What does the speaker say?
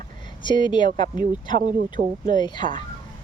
ชื่อเดียวกับช่อง YouTube เลยค่ะ